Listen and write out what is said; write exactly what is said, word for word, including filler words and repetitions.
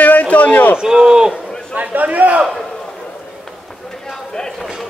Vai Antonio! Su! Antonio!